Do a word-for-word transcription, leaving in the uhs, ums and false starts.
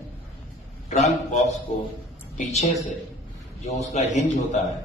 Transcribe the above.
Trunk box को पीछे से जो उसका हिंज होता है।